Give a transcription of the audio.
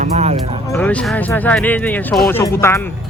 ม่าเลยนะ เออใช่ใช่ใช่นี่นี่โชกุตัน